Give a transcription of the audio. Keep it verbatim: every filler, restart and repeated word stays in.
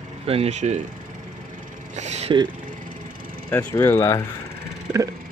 Finish it. Shit. That's real life.